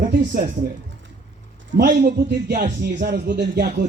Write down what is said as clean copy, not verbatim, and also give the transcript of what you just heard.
Брати і сестри, маємо бути вдячні і зараз будемо дякувати.